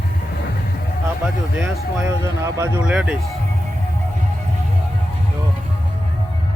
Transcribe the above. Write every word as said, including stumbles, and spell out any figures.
આ બાજુ જેન્ટ્સનું આયોજન, આ બાજુ લેડીઝ. જો.